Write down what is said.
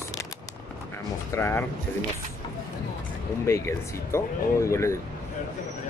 A mostrar, pedimos un bagelcito. Uy, huele.